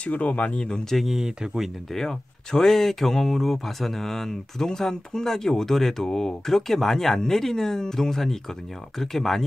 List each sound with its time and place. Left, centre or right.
0.0 s speech: left
0.8 s speech: centre
1.1 s speech: centre
2.0 s speech: centre